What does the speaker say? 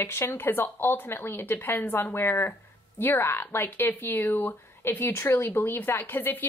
Because ultimately it depends on where you're at. Like if you truly believe that, because if you